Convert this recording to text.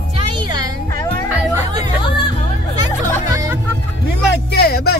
嘉义人、台湾人、三重人。你莫假，莫。